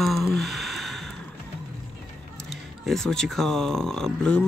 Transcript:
It's what you call a blue.